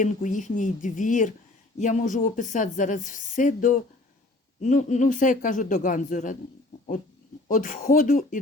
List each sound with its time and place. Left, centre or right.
0.0 s speech: left
7.4 s speech: left